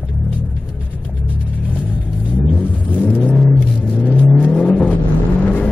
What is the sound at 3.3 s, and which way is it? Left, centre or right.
Car, centre.